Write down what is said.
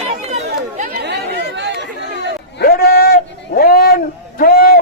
Ready, 1 2।